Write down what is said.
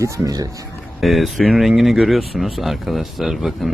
Gitmeyecek. Suyun rengini görüyorsunuz arkadaşlar, bakın.